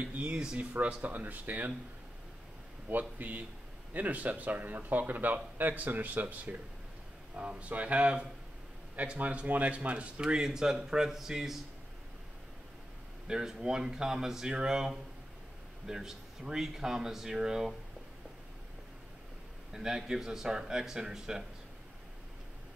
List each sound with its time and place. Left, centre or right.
0.1 s speech: right
2.9 s speech: right; by 11.6 s centre
13.3 s speech: centre
19.7 s speech: centre